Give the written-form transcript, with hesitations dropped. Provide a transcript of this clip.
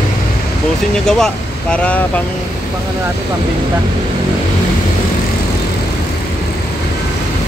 Busin nyo gawa para pang ano natin, pambinta.